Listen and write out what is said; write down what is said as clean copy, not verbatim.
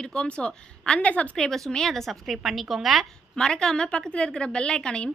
இருக்கோம். ஸோ அந்த சப்ஸ்கிரைபர்ஸுமே அதை சப்ஸ்கிரைப் பண்ணிக்கோங்க. மறக்காமல் பக்கத்தில் இருக்கிற பெல் ஐக்கானையும்.